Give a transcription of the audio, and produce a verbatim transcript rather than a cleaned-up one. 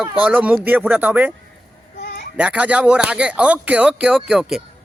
কলম মুখ দিয়ে ফুটাতে হবে। দেখা যাবে ওর আগে। ওকে ওকে ওকে ওকে।